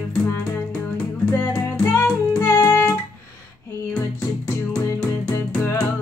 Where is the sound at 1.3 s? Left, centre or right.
Left.